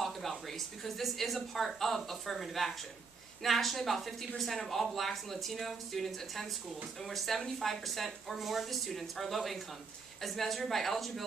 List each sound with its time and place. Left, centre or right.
0.0 s speech: centre